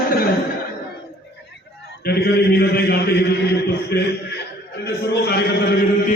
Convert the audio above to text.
या ठिकाणी मीनाताई गावडे हे देखील उपस्थित आहेत आणि त्या सर्व कार्यकर्त्यांना विनंती.